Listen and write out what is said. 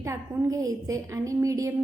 टाकून घ्यायचे आणि मीडियम.